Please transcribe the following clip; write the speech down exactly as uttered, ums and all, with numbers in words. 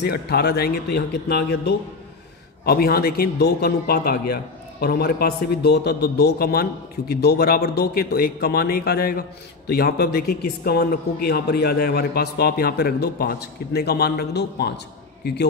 से अट्ठारह जाएंगे तो यहाँ कितना आ गया दो। अब यहाँ देखें दो का अनुपात आ गया और हमारे पास से भी दो था तो दो का मान, क्योंकि दो बराबर दो के तो एक का मान एक आ जाएगा। तो यहाँ पर अब देखें किसका मान रखूँ कि यहाँ पर ही आ जाए हमारे पास, तो आप यहाँ पे रख दो पाँच। कितने का मान रख दो पाँच, क्योंकि।